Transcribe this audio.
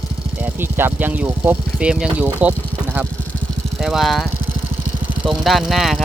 แต่ที่จับยังอยู่ครบเฟรมยังอยู่ครบนะครับ แต่ว่า ตรงด้านหน้าครับ